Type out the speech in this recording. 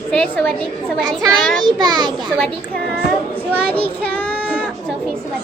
Say สวัสดีสวัสดีครับ Tiny burger. สวัสดีครับ สวัสดีครับ โซฟีสวัส